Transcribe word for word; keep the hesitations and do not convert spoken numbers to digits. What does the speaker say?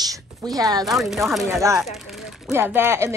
We have, I don't even know how many I got. We have that, and then